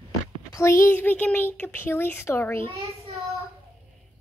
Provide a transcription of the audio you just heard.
Please, we can make a Peely story.